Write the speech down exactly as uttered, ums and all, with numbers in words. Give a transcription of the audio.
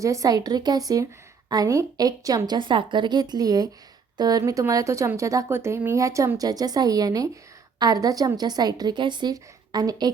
Citric acid आणि एक चमचा साखर घेतली आहे. तर मी तुम्हाला तो चमचा दाखवते. मी ह्या चमच्याच्या साहाय्याने अर्धा चमचा सायट्रिक ॲसिड आणि एक.